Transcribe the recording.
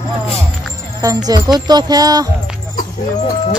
Thành giờ cô tôi theo.